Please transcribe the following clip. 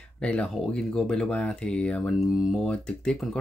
Đây là hũ Ginkgo biloba thì mình mua trực tiếp trên.